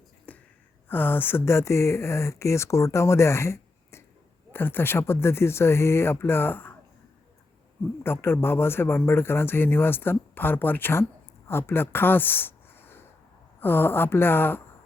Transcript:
सध्या ते केस कोर्टामध्ये आहे. तर तशा पद्धतीचं हे आपल्या डॉक्टर बाबासाहेब आंबेडकरांचं हे निवासस्थान फार फार छान. आपल्या खास आपल्या.